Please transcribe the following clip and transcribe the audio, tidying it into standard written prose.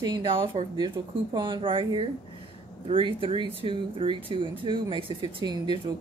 $15 worth of digital coupons right here. 3, 3, 2, 3, 2, and 2 makes it 15 digital